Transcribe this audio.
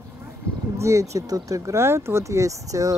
Дети тут играют. Вот есть